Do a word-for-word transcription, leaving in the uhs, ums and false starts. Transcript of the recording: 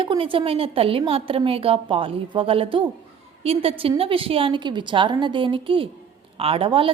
నిజమైన తల్లి మాత్రమేగా పాలు ఇవ్వగలదు. ఇంత చిన్న విషయానికి విచారణ దేనికి? ఆడవాళ్ళ.